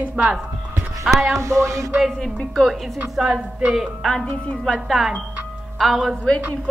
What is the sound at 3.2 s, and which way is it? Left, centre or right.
Speech, right.